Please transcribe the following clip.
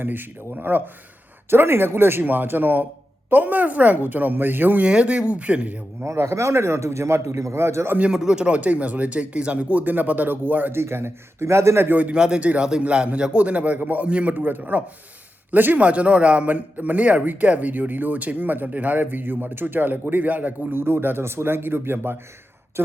နေရှိတယ်ပေါ့နော်အဲ့တော့ကျွန်တော်အနေနဲ့ခုလက်ရှိမှာကျွန်တော် Thomas Frank ကိုကျွန်တော်မယုံရဲသေးဘူးဖြစ်နေတယ်ပေါ့နော်ဒါခင်ဗျားတို့နဲ့ကျွန်တော်တူချင်မှတူလိမ့်မယ်ခင်ဗျားကျွန်တော်အမြင်မတူတော့ကျွန်တော်ကြိတ်မယ်ဆိုလဲကြိတ်ကိစ္စမျိုးကိုယ့်အသင်းနဲ့ပတ်သက်တော့ကိုကတော့အကြိတ်ခံတယ်သူများအသင်းနဲ့ပြောရင်သူများအသင်းကြိတ်တာသိမလားမကြကိုယ့်အသင်းနဲ့ပတ်သက်တော့အမြင်မတူတော့ကျွန်တော်အဲ့တော့လက်ရှိမှာကျွန်တော်ဒါမနေ့က recap video ဒီလိုအချိန်မျိုးမှာကျွန်တော်တင်ထားတဲ့ video မှာတချို့ကြလဲကိုဒီဗျာဒါကူလူတို့ဒါကျွန်တော်ဆိုလန်ကီတို့ပြန်ပါ။